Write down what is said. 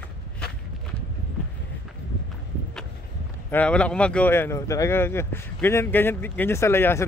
Wala akong magawa yan, no? Talaga, ganyan, ganyan, ganyan sa layasan.